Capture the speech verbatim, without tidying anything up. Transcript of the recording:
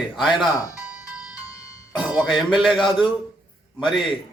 ఆయన ఒక ఎమ్మెల్యే కాదు, మరి.